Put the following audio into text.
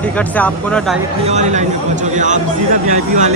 Ticket से आपको ना डायरेक्ट ये वाली लाइन में पहुंचोगे आप, सीधा VIP वाले।